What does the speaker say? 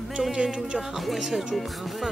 中间珠就好，外侧珠把它放。